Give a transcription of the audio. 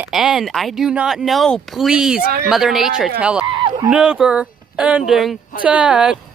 End. I do not know. Please, Mother Nature, tell us. Never ending tag.